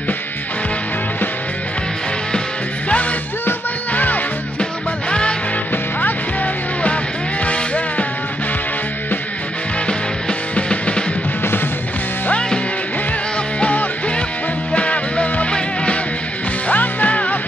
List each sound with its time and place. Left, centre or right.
2.9 s music: left
5.7 s music: left
9.8 s music: left
13.6 s music: left
16.6 s music: left